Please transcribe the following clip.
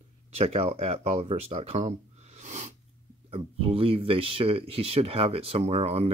Check out at Valaverse.com. I believe he should have it somewhere on